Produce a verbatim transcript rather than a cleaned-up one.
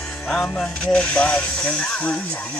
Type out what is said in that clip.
I'm ahead by a century.